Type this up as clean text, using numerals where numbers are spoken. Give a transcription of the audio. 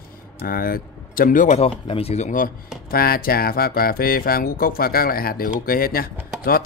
Châm nước vào thôi là mình sử dụng thôi. Pha trà, pha cà phê, pha ngũ cốc, pha các loại hạt đều ok hết nhá. Rót.